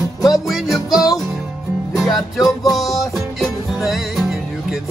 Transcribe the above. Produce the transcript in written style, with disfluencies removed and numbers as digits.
But when you vote, you got your voice in this thing, and you can